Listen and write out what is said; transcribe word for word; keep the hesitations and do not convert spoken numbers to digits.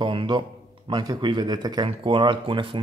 Tondo, ma anche qui vedete che ancora alcune funzioni.